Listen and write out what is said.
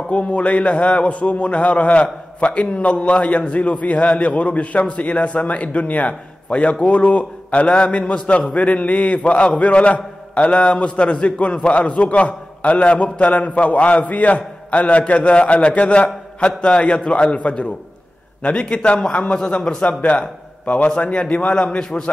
Qumu lailaha wa sumu naharaha fa innallaha yanzilu fiha li ghurubi syamsi ila sama'id dunya fayaqulu ala min mustaghfirin li fa aghfir lah, ala mustarzikun fa arzuqah, ala mubtalan fa uafiyah, ala kadza ala kadza hatta yatlu'al fajru. Nabi kita Muhammad SAW bersabda bahwasannya di malam nisfu.